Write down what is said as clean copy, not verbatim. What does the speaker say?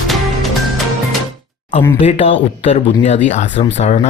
અંભેટા ઉત્તર બુનિયાદી આશ્રમ શાળાના.